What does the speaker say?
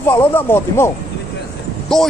O valor da moto, irmão?